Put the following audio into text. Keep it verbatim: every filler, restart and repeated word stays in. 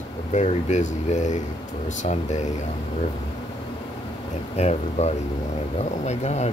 A very busy day for a Sunday on the river. And everybody wanted, oh my God,